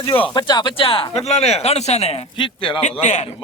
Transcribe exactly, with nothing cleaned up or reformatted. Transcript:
પચાસ પચાસ. કેટલા ને? ત્રણસો ને સિત્તેર. સિત્તેર.